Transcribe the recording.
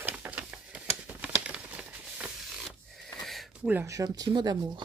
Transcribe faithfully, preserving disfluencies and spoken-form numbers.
Oula, j'ai un petit mot d'amour.